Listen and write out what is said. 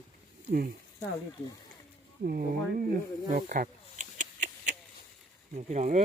20 ลิตรนี่ ดกคัก นี่พี่น้องเอ้ย